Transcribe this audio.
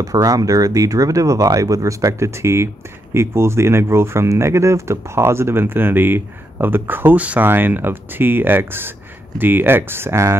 Parameter, the derivative of I with respect to t equals the integral from negative to positive infinity of the cosine of tx dx. And